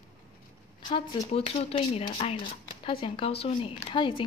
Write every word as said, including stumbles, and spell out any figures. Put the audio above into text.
他止不住对你的爱了，他想告诉你，他已经。